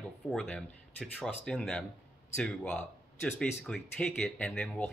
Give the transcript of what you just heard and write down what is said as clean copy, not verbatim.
For them, to trust in them, to just basically take it, and then we'll